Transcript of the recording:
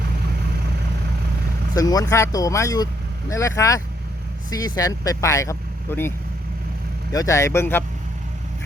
สงวนค่าตัวมาอยู่ในราคา400,000ไปลายๆครับตัวนี้ เดี๋ยวใจเบิ้งครับ